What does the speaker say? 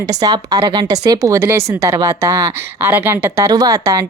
అరగంట సేపు వదిలేసిన తర్వాత అరగంట తరువాత.